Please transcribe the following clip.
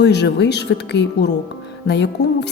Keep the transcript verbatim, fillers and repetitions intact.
Той живий швидкий урок, на якому.